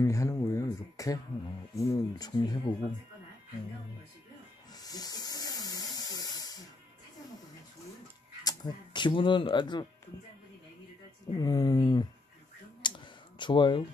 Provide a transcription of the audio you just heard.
정리하는 거예요. 이렇게 오늘 정리해보고 기분은 아주 좋아요.